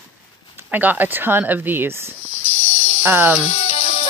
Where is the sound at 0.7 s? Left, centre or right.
Right.